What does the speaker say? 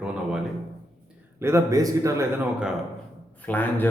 Tone అవ్వాలి, లేదా base గిటార్లో ఏదైనా ఒక ఫ్లాంజ్.